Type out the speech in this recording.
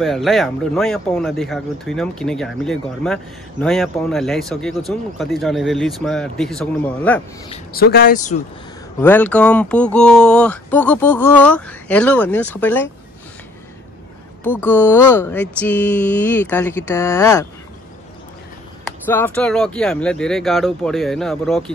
तपाईँहरूलाई हाम्रो नयाँ पाहुना देखाएको छैनौँ, किनकि हामीले घरमा नयाँ पाहुना ल्याइसकेको छौँ। कतिजनाले लिस्टमा देखिसक्नुभयो होला। So guys, welcome Pogo, Pogo, Pogo, hello भनिदिनु सबैलाई। पोगो एची काली केटा। So after rocky हामीलाई धेरै गाह्रो पऱ्यो होइन। अब रकी।